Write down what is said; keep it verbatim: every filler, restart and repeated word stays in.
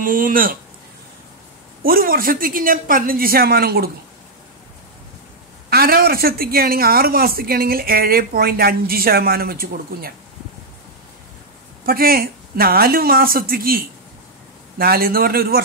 മൂന്ന്. ഒരു വർഷത്തേക്ക് ഞാൻ പതിനഞ്ച് ശതമാനം കൊടുക്കും. അര വർഷത്തേക്കാണെങ്കിൽ, ആറ് മാസത്തേക്കാണെങ്കിൽ ഏഴ് പോയിന്റ് അഞ്ച് ശതമാനം വെച്ച് കൊടുക്കും ഞാൻ. പക്ഷേ നാല് മാസത്തേക്ക്, നാലെന്ന് പറഞ്ഞ ഒരു വർഷം.